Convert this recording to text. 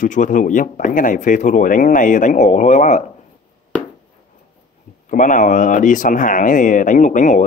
Chua chua thơm nhé. Đánh cái này phê thôi rồi, đánh cái này đánh ổ thôi các bác ạ. Các bác nào đi săn hàng ấy thì đánh lục đánh ổ.